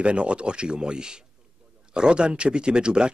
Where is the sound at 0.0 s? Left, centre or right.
Right.